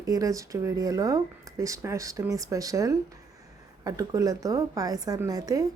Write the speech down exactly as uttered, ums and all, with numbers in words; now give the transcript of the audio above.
ఈరోజు వీడియోలో కృష్ణాష్టమి స్పెషల్ అటుకులతో పాయసాన్ని అయితే.